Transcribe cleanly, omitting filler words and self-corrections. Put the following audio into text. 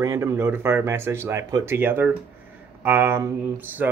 Random notifier message that I put together. So.